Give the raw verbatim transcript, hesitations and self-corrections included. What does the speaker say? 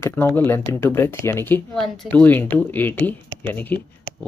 कितना होगा, length into breadth, यानी कि two into eighty, यानी कि।